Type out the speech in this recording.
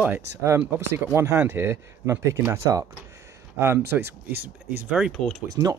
Right, obviously got one hand here and I'm picking that up. So it's very portable. It's not